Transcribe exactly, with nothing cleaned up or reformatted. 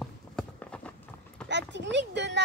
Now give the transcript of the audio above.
La technique de